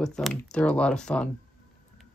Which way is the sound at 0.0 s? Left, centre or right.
Centre.